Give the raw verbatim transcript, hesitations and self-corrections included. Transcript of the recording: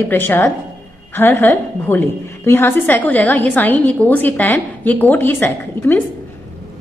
प्रसाद हर हर भोले। तो यहाँ से सेक हो जाएगा, ये साइन, ये कोस, ये टैन, ये कोट, ये सेक। It means.